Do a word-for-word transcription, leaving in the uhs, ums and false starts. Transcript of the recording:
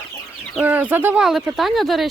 Е, Задавали питання, до речі.